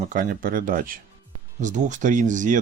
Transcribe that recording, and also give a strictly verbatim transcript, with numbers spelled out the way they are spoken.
Вмикання передач. З двох сторін.